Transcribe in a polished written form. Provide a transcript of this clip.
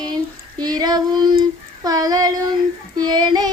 இரவும் பகலும் என்னை.